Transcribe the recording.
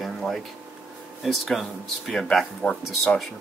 Like, it's going to just be a back and forth discussion.